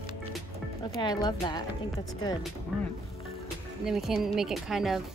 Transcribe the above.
Okay, I love that. I think that's good. All right. And then we can make it kind of